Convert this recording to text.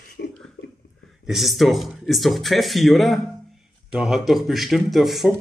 Das ist doch Pfeffi, oder? Da hat doch bestimmt der Fuchs.